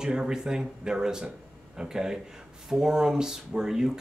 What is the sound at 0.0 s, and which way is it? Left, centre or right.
Speech, centre.